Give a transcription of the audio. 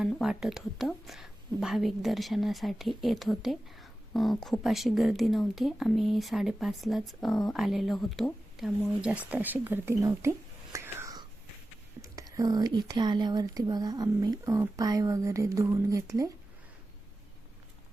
वाटत होतं. भाविक दर्शनासाठी येत होते. खूप अशी गर्दी नव्हती. आम्ही 5:30लाच आलेलो होतो, त्यामुळे जास्त अशी गर्दी नव्हती. तर इथे आल्यावरती बघा, आम्ही पाय वगैरे धुवून घेतले.